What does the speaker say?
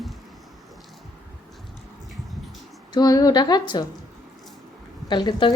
তুমি ওটা খাচ্ছ? কালকে তো।